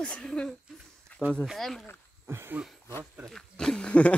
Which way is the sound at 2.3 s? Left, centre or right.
Right.